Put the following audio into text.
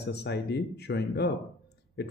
SSID showing up. It